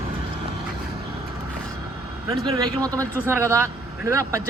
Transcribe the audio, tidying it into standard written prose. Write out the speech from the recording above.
Friends, మీరు vehicle మొత్తం అయితే చూస్తున్నారు కదా. 2018.